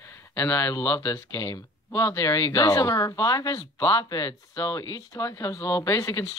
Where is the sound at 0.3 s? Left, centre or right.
Left.